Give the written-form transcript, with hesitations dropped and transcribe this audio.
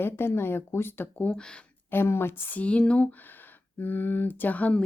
На якусь таку емоційну тяганину.